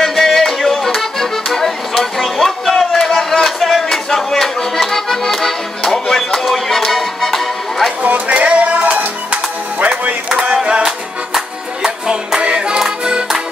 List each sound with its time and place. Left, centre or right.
0.0 s music: centre
8.0 s music: right
12.4 s music: right